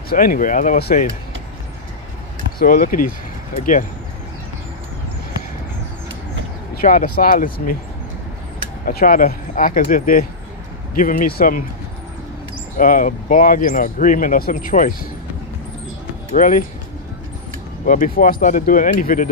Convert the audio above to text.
So anyway, as I was saying, so look at these again. They try to silence me. I try to act as if they're giving me some bargain or agreement or some choice. Really? Well, before I started doing any video